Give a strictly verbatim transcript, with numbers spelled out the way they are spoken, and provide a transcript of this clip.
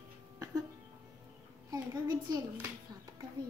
Helga gdzie?